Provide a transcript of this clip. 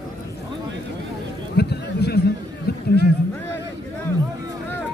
Bitta bo'shasin, bitta bo'shasin.